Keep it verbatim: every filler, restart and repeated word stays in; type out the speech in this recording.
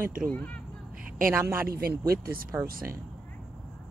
Through, and I'm not even with this person.